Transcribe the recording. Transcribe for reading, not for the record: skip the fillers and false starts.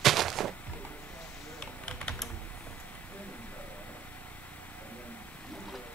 So this top rail has a tenon cut on it, and then we will.